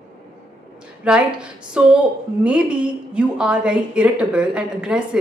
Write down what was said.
Right? So maybe you are very irritable and aggressive.